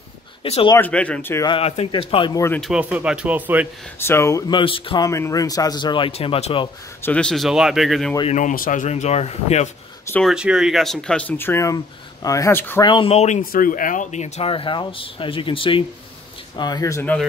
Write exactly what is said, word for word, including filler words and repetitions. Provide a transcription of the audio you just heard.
It's a large bedroom too. I, I think that's probably more than twelve foot by twelve foot. So most common room sizes are like ten by twelve. So this is a lot bigger than what your normal size rooms are. You have storage here. You got some custom trim. Uh, it has crown molding throughout the entire house, as you can see. Uh, here's another.